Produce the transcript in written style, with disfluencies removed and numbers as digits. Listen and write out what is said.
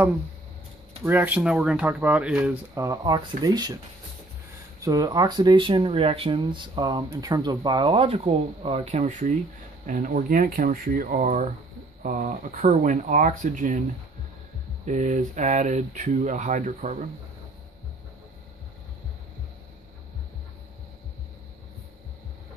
Reaction that we're going to talk about is oxidation. So the oxidation reactions in terms of biological chemistry and organic chemistry occur when oxygen is added to a hydrocarbon.